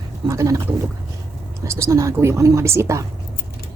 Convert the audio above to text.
Umaga na nakatulog. 2:00 na nag-uwi yung aming mga bisita.